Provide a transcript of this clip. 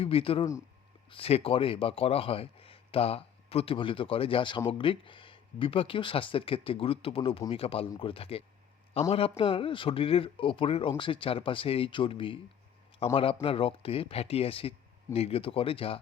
বিতরণ সে করে বা করা হয় তা প্রতিফলিত করে, যা সামগ্রিক বিপাকীয় স্বাস্থ্যের ক্ষেত্রে গুরুত্বপূর্ণ ভূমিকা পালন করে থাকে। আমার আপনার শরীরের ওপরের অংশের চারপাশে এই চর্বি আমার আপনার রক্তে ফ্যাটি অ্যাসিড নির্গত করে, যা।